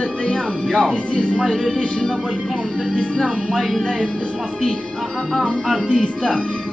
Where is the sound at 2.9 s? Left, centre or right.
Left.